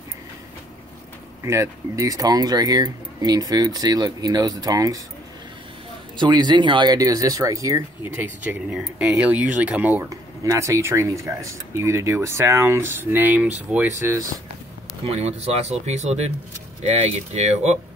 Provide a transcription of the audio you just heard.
That these tongs right here mean food. See, look, he knows the tongs. So when he's in here, all I gotta do is this right here. He can taste the chicken in here, and he'll usually come over. And that's how you train these guys. You either do it with sounds, names, voices. Come on, you want this last little piece, little dude? Yeah, you do. Oh.